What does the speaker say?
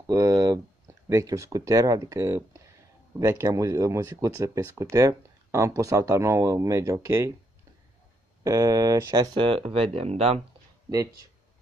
vechiul scuter, adică vechea muzicuță pe scuter. Am pus alta nouă, merge ok. Și hai să vedem, da? Deci,